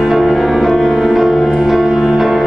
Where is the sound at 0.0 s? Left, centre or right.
Centre.